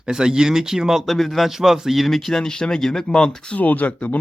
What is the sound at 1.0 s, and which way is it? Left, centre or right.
Speech, centre.